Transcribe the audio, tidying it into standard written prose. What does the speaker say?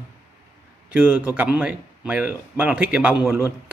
chưa có cắm mấy, mày bác nào thích thì em bao nguồn luôn.